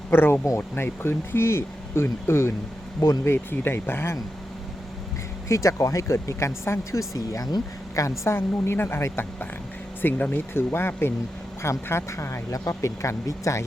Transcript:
โปรโมทในพื้นที่อื่นๆ บนเวทีใดบ้าง ที่จะก่อให้เกิดมีการสร้างชื่อเสียง การสร้างนู่นนี่นั่นอะไรต่างๆ สิ่งเหล่านี้ถือว่าเป็นความท้าทายแล้วก็เป็นการวิจัย